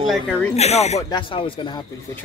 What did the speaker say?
Like a no, but that's how it's gonna happen. If you